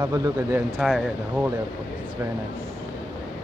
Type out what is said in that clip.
Have a look at the whole airport. It's very nice.